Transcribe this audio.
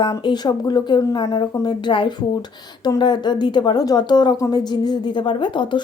এই সবগুলোকেও নানা রকমের ড্রাই ফ্রুট তোমরা দিতে পারো। যত রকমের জিনিস দিতে পারবে তত।